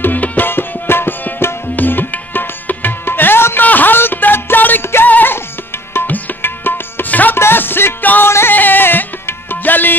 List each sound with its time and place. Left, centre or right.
0.0 s tabla: left
1.8 s music: left
6.0 s tabla: left
7.3 s music: left
8.3 s music: left
8.5 s music: left